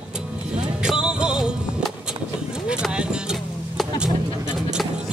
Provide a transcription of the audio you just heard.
Come on.